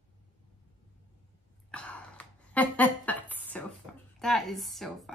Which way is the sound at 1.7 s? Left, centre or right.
Centre.